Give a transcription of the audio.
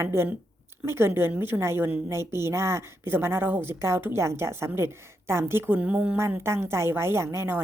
เดือนไม่เกินเดือนมิถุนายนในปีหน้าปี 2569 ทุกอย่างจะสำเร็จตามที่คุณมุ่งมั่นตั้งใจไว้อย่างแน่นอน